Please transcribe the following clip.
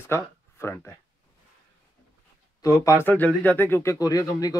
इसका फ्रंट है। तो पार्सल जल्दी जाते हैं क्योंकि कोरियर कंपनी को।